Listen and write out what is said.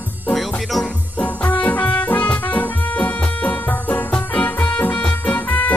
Kuyo Pidong.